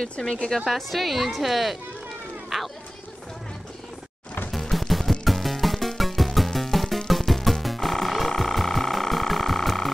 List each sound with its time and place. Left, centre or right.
0.7 s a woman's voice: centre
4.5 s music: centre